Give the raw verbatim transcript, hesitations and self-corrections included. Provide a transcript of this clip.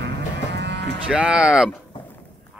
Good job.